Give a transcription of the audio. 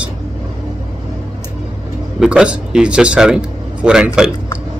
because he is just having 4 and 5.